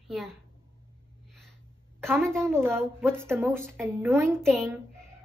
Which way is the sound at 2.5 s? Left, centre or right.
Centre.